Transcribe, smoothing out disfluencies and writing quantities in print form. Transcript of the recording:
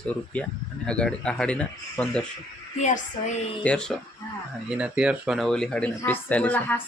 રૂપિયા અને આ ગાડી, આ સાડીના 1500. 1300 એ. 1300. હા, એના 1300 અને ઓલી સાડીના 4500.